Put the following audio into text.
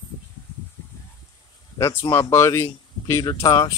That's my buddy, Peter Tosh.